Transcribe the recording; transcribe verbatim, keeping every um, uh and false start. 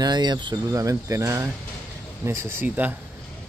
Nadie, absolutamente nada, necesita.